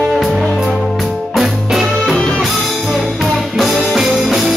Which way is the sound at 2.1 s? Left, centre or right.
Centre.